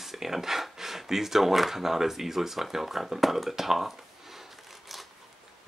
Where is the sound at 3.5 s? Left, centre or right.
Centre.